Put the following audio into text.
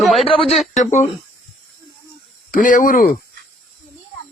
నువ్వు బయట రా బుజ్జి, చెప్పు. తుని ఏ ఊరు?